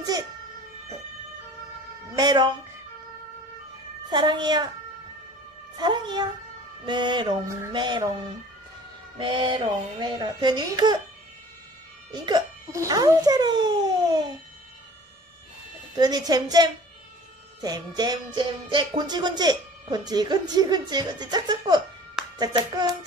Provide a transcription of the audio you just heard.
지 메롱. 사랑해요. 사랑해요. 메롱 메롱 메롱 메롱. 도현이 윙크 윙크. 아우 잘해. 도현이 잼잼 잼잼 잼잼. 곤지 곤지 곤지 곤지 곤지 곤지. 짝짝꿍 짝짝꿍.